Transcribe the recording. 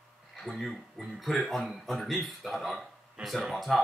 When you put it on underneath the hot dog instead of on top.